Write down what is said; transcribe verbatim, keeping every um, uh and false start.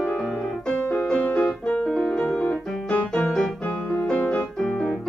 (no speech)